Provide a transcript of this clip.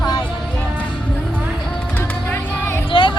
เจ๊